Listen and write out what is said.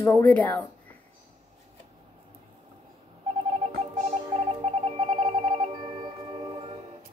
Voted out.